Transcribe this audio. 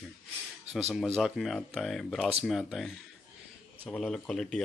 इसमें सब मजाक में आता है, ब्रास में आता है, सब अलग अलग क्वालिटी।